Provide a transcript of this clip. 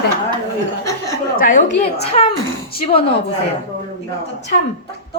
자, 여기에 참 집어넣어 보세요. 참.